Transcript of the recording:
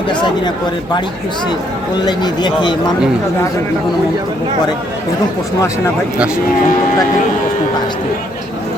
বেচা কিনা করে, বাড়ি করছে, অনলাইনে দেখে মানুষ বিভিন্ন জন বিভিন্ন মন্তব্য করে, এরকম প্রশ্ন আসে না ভাই? আসে। মন্তব্যটা কিন্তু প্রশ্নটা আসতে।